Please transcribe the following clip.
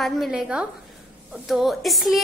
मिलेगा, तो इसलिए।